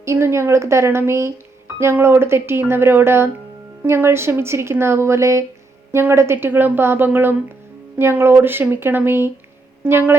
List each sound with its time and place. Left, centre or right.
0.0 s a woman's voice: right